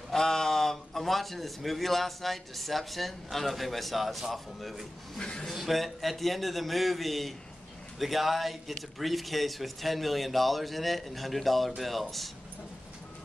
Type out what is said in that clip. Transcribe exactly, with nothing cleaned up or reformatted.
Um, I'm watching this movie last night, Deception. I don't know if anybody saw it. It's an awful movie. But at the end of the movie, the guy gets a briefcase with ten million dollars in it and hundred dollar bills.